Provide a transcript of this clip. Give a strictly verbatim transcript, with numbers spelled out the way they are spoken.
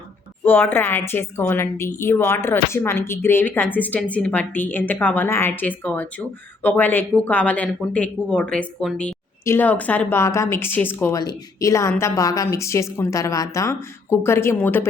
Water add చేసుకోవాలండి. ఈ water వచ్చి మనకి గ్రేవీ కన్సిస్టెన్సీని బట్టి ఎంత కావాలో యాడ్ చేసుకోవచ్చు. ఒకవేళ ఎక్కువ కావాలి అనుకుంటే ఎక్కువ వాటర్ వేసుకోండి. ఇలా ఒకసారి బాగా మిక్స్ చేసుకోవాలి. ఇలా అంతా బాగా మిక్స్ చేసుకున్న తర్వాత కుక్కర్కి మూత.